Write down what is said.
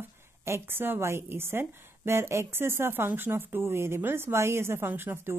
X, Y, Z, where x is a function of two variables, y is a function of two.